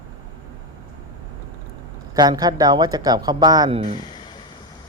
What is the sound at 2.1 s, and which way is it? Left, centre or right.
Speech, centre.